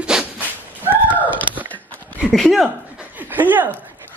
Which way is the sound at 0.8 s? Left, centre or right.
Right.